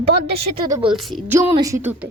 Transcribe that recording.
পদ্মা সেতুতে বলছি, যমুনা সেতুতে।